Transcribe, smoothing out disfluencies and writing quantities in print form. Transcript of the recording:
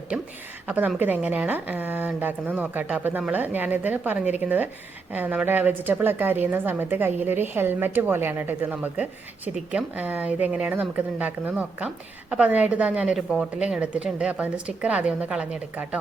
പറ്റും. അപ്പോൾ നമുക്കിതെങ്ങനെയാണ് ഉണ്ടാക്കുന്നത് നോക്കാം കേട്ടോ. അപ്പോൾ ഞാനിത് പറഞ്ഞിരിക്കുന്നത് നമ്മുടെ വെജിറ്റബിളൊക്കെ അരിയുന്ന സമയത്ത് കയ്യിലൊരു ഹെൽമെറ്റ് പോലെയാണ് കേട്ടോ ഇത്. നമുക്ക് ശരിക്കും ഇതെങ്ങനെയാണ് നമുക്കിത് ഉണ്ടാക്കുന്നത് നോക്കാം. അപ്പോൾ അതിനായിട്ട് ഇതാ ഞാനൊരു ബോട്ടിൽ എടുത്തിട്ടുണ്ട്. അപ്പോൾ അതിന്റെ സ്റ്റിക്കർ ആദ്യം ഒന്ന് കളഞ്ഞെടുക്കാം കേട്ടോ.